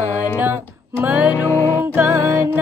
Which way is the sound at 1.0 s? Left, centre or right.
Centre.